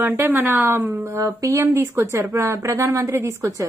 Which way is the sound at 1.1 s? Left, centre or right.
Right.